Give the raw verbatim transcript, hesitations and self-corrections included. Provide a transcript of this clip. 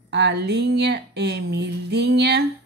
A linha, M linha.